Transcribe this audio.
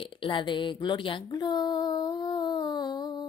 La de Gloria. Gloria.